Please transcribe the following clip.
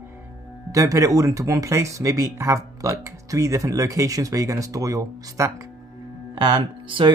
Don't put it all into one place. Maybe have like 3 different locations where you're going to store your stack. And so